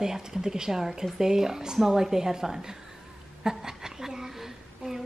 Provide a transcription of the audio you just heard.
They have to come take a shower because they smell like they had fun. Hi, Daddy.